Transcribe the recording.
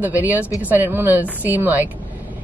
The videos because I didn't want to seem like